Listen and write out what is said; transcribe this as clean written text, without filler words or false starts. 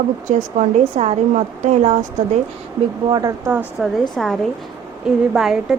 Book చేసుకోండి. శారీ మొత్తం ఇలా వస్తుంది, బిగ్ బార్డర్తో వస్తుంది శారీ. ఇది బయట.